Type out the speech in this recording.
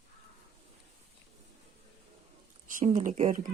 Şimdilik örgüm.